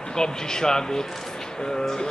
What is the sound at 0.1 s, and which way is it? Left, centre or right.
A man's voice, left.